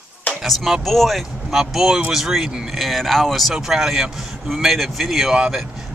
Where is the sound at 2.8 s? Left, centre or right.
Centre.